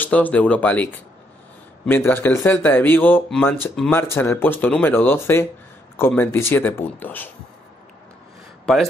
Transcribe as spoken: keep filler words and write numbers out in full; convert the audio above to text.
De Europa League, mientras que el Celta de Vigo marcha en el puesto número doce con veintisiete puntos. Para